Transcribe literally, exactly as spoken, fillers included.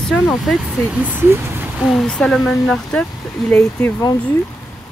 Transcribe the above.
En fait, c'est ici où Solomon Northup il a été vendu.